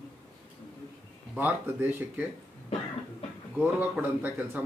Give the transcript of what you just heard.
ಭಾರತ ದೇಶಕ್ಕೆ ಗೌರವ ಕೊಡೋಂಥ ಕೆಲಸ.